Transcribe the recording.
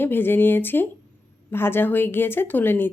ভেজে নিয়েছি, ভাজা হয়ে গিয়েছে, তুলে নিচ্ছি।